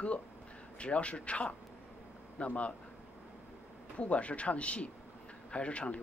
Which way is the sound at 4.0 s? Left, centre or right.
Left.